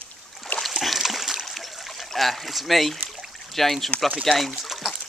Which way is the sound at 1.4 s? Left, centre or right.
Centre.